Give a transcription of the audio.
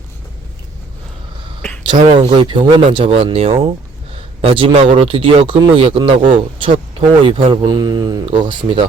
자망은 거의 병어만 잡아왔네요. 마지막으로 드디어 금어기가 끝나고 첫 홍어 위판을 보는 것 같습니다.